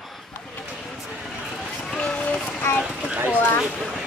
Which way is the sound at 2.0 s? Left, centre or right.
Left.